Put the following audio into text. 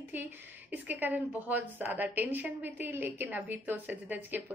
थी, इसके कारण बहुत ज़्यादा टेंशन भी थी। लेकिन अभी तो सज धज के।